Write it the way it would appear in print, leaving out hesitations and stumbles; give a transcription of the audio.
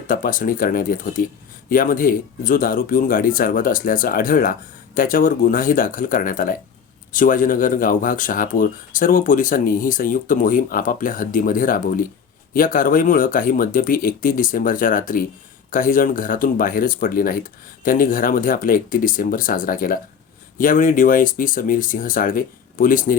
तपासणी करण्यात येत होती. यामध्ये जो दारू पिऊन गाडी चालवत असल्याचा आढळला त्याच्यावर गुन्हाही दाखल करण्यात आलाय. शिवाजीनगर, गावभाग, शहापूर सर्व पोलिसांनी ही संयुक्त मोहीम आपापल्या हद्दीमध्ये राबवली. या कारवाईमुळे काही मद्यपी 31 डिसेंबरच्या रात्री काही जण घरातून बाहेरच पडले नाहीत. त्यांनी घरामध्ये आपला 31 डिसेंबर साजरा केला. यावेळी DYSP Sameer Singh Salve, police.